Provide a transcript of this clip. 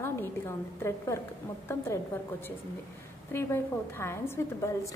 నీట్గా ఉంది. Thread work, మొత్తం థ్రెడ్ వర్క్ వచ్చేసింది. 3/4 hands with bell.